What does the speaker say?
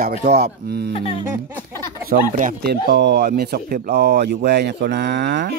ចាប់ជាប់សូមព្រះប្រទានពរឲ្យមានសុខភាពល្អអាយុវែងណាកូនណា។